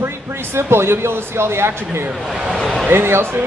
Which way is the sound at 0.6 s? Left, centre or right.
Right.